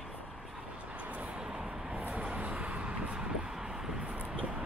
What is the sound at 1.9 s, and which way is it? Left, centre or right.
Vehicle, right.